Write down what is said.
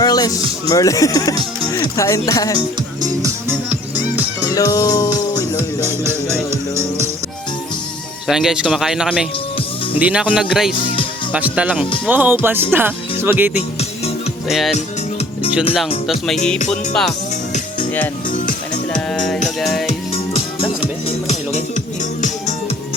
Merles. Merles. Kain tayo. Hello. Hello, hello, hello, hello, hello. So ayan guys, kumakain na kami. Hindi na ako nag-rice. Pasta lang. Wow, pasta. Spaghetti. So ayan. Lechon lang. Tapos may hipon pa. Ayan. Kain na sila. Hello guys. Tama na ba yun? Hindi naman ako hello guys.